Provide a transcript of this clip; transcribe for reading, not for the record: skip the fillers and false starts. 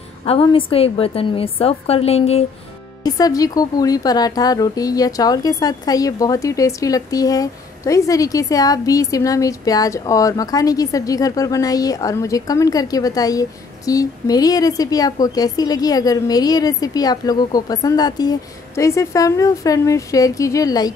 अब हम इसको एक बर्तन में सर्व कर लेंगे। इस सब्जी को पूरी, पराठा, रोटी या चावल के साथ खाइए, बहुत ही टेस्टी लगती है। तो इस तरीके से आप भी शिमला मिर्च, प्याज और मखाने की सब्जी घर पर बनाइए और मुझे कमेंट करके बताइए कि मेरी ये रेसिपी आपको कैसी लगी। अगर मेरी ये रेसिपी आप लोगों को पसंद आती है तो इसे फैमिली और फ्रेंड में शेयर कीजिए, लाइक।